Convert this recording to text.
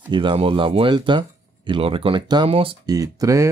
Y damos la vuelta y lo reconectamos y 3,